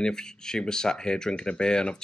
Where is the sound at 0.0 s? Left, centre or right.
Centre.